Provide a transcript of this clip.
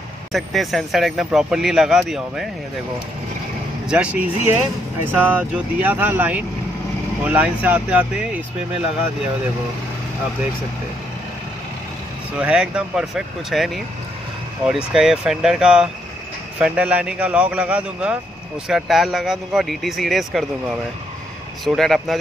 सकते हैं सेंसर एकदम प्रॉपरली लगा दिया हूँ मैं, ये देखो जस्ट इजी है। ऐसा जो दिया था लाइन, वो लाइन से आते आते इस पर मैं लगा दिया, देखो आप देख सकते हैं। सो है एकदम परफेक्ट, कुछ है नहीं। और इसका ये फेंडर लाइनिंग का लॉक लगा दूंगा, उसका टायर लगा दूंगा, DTC erase कर दूंगा मैं, सो that अपना।